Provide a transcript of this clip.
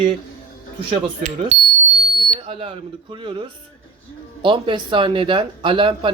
Tuşa basıyoruz. Bir de alarmını kuruyoruz. 15 saniyeden alarm.